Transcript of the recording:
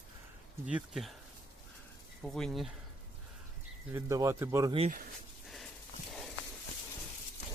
Дітки повинні віддавати борги.